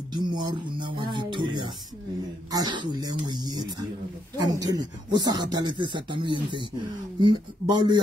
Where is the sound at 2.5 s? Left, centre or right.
Centre.